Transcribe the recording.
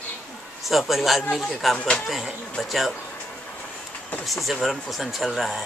सब परिवार मिल के काम करते हैं, बच्चा उसी से भरण पोषण चल रहा है।